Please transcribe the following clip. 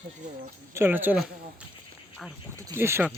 চলো চলো। কৃষক।